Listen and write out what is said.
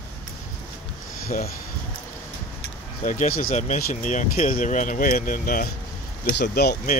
So I guess as I mentioned, the young kids, they ran away, and then this adult me.